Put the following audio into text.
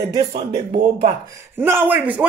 Dey Sunday Igboho back. Now when.